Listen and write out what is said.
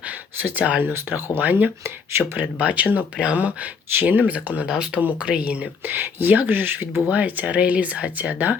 соціального страхування, що передбачено прямо чинним законодавством України. Як же ж відбувається реалізація, да,